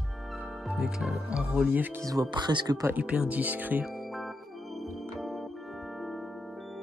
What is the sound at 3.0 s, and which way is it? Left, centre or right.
Speech, right.